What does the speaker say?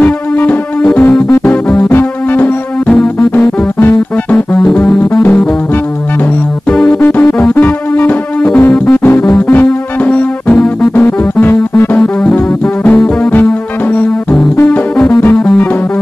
(no speech)